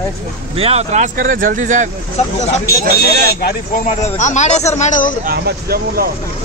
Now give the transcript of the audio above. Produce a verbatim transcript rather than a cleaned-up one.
भैया त्रास कर रहे, जल्दी जाए. ಗಾಡಿ ಫೋನ್ ಮಾಡ್ರಿ. ಮಾಡ್ಯ ಸರ್, ಮಾಡ್ಯ, ಹೋಗ್ರಿ. ಮತ್ತೆ.